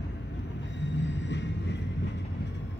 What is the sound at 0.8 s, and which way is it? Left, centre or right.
Vehicle, left.